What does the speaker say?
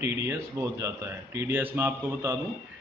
TDS बहुत जाता है। TDS मैं आपको बता दूं,